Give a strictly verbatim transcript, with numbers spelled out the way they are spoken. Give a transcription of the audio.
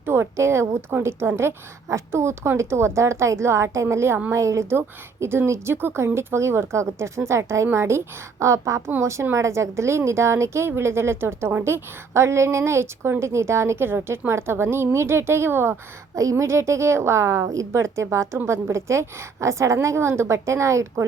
ಹೊಟ್ಟೆ ಊದ್ಕೊಂಡಿತ್ತು ಅಂದರೆ ಅಷ್ಟು ಊದ್ಕೊಂಡಿತ್ತು, ಒದ್ದಾಡ್ತಾ ಇದ್ಲು. ಆ ಟೈಮಲ್ಲಿ ಅಮ್ಮ ಹೇಳಿದ್ದು, ಇದು ನಿಜಕ್ಕೂ ಖಂಡಿತವಾಗಿ ವರ್ಕ್ ಆಗುತ್ತೆ ಫ್ರೆಂಡ್ಸ್, ಆ ಟ್ರೈ ಮಾಡಿ. ಪಾಪು ಮೋಷನ್ ಮಾಡೋ ಜಾಗದಲ್ಲಿ ನಿಧಾನಕ್ಕೆ ವೀಳ್ಯದೆಲೆ ತೊಟ್ಟು ತೊಗೊಂಡು ಹರಳೆಣ್ಣೆನ ಹೆಚ್ಕೊಂಡು ನಿಧಾನಕ್ಕೆ ರೊಟೇಟ್ ಮಾಡ್ತಾ ಬನ್ನಿ. ಇಮಿಡಿಯೇಟಾಗಿ ಇಮಿಡಿಯೇಟಾಗಿ ಇದು ಬರುತ್ತೆ, ಬಾತ್ರೂಮ್ ಬಂದುಬಿಡುತ್ತೆ. ಸಡನ್ನಾಗಿ ಒಂದು ಬಟ್ಟೆನ ಇಟ್ಕೊಳ್ಳಿ.